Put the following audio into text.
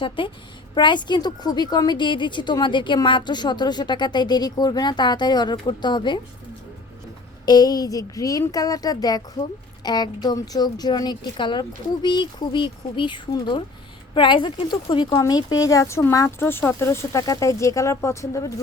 সাথে। প্রাইস কিন্তু খুবই কমে দিয়ে দিচ্ছি তোমাদেরকে, মাত্র 1700 টাকা। তাই দেরি করবে না, তাড়াতাড়ি অর্ডার করতে হবে। এই যে গ্রিন কালারটা দেখো, একদম চোখ জোড়ানো একটি কালার, খুবই খুবই খুবই সুন্দর। প্রাইসও কিন্তু খুবই কমেই পেয়ে যাচ্ছ, মাত্র 1700 টাকা। তাই যে কালার পছন্দ হবে।